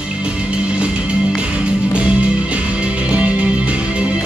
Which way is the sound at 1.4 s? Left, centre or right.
Right.